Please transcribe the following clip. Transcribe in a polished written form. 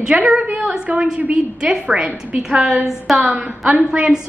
Gender reveal is going to be different because some unplanned